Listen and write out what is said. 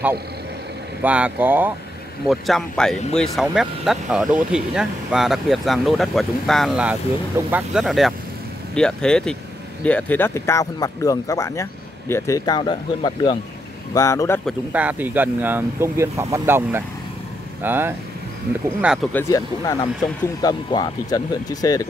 Hậu và có 176 m đất ở đô thị nhé. Và đặc biệt rằng lô đất của chúng ta là hướng Đông Bắc rất là đẹp. Địa thế đất thì cao hơn mặt đường các bạn nhé. Địa thế cao hơn mặt đường. Và lô đất của chúng ta thì gần công viên Phạm Văn Đồng này. Đấy, cũng là thuộc cái diện cũng là nằm trong trung tâm của thị trấn huyện Chư Sê.